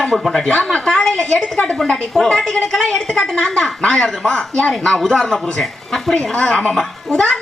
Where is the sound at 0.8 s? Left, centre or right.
Centre.